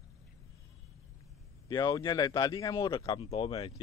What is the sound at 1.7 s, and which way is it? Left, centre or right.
Speech, centre.